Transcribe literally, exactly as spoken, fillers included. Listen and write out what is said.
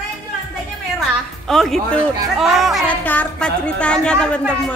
Ini lantainya merah. Oh gitu. Oh, red carpet ceritanya teman-teman.